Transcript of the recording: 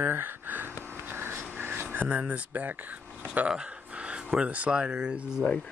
And then this back, where the slider is, is like